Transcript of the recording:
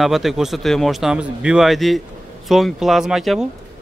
Navbatdagi ko'rsatadigan mashinamiz BYD Song Plasma aka bu.